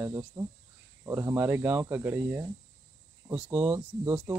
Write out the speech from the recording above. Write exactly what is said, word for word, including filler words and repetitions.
है दोस्तों, और हमारे गांव का गढ़ी है उसको दोस्तों।